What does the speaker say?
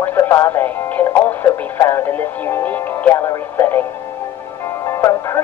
Of Ave can also be found in this unique gallery setting. From